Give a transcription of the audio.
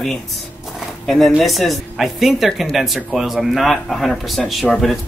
And then this is, I think they're condenser coils. I'm not 100% sure, but it's